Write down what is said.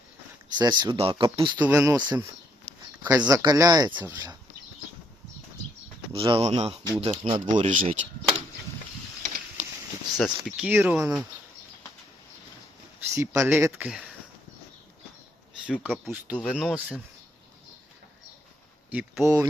Все сюди. Капусту виносимо. Хай закаляється вже. Вже вона буде на дворі жити. Тут все спікіровано. Всі палетки. Всю капусту виносимо. І повні.